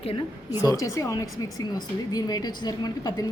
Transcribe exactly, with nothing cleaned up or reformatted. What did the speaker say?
ఓకేనా? ఇది వచ్చేసి ఆనెక్స్ మిక్సింగ్ వస్తుంది. దీని వెయిట్ వచ్చేసరికి మనకి పద్దెనిమిది.